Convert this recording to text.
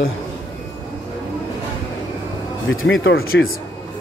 With meat or cheese?